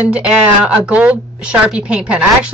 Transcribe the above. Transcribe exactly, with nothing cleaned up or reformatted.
uh, a gold Sharpie paint pen. I actually